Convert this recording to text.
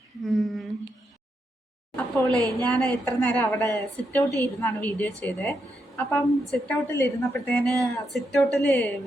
അപ്പോൾ ഞാൻ ഇത്ര നേരം അവിടെ സിറ്റ് ഔട്ടിൽ ഇരുന്നാണ് വീഡിയോ ചെയ്തത്. അപ്പം സിറ്റ് ഔട്ടിൽ ഇരുന്നപ്പോഴത്തേന് സിറ്റ് ഔട്ടിൽ.